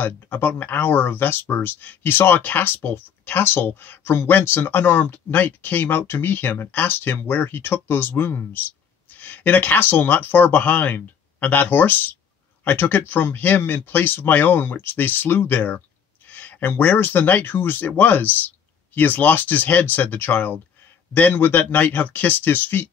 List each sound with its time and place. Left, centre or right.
0.0 s speech: left